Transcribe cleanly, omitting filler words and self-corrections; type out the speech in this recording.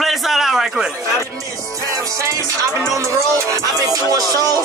Play this all out right quick. I've been on the road, I've been doing shows.